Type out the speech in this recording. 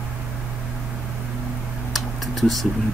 227.